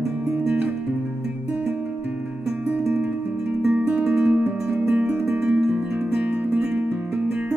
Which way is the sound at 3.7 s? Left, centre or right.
Right.